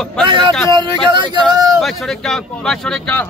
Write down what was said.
2200 টাকা, 2200 টাকা, 2200 টাকা।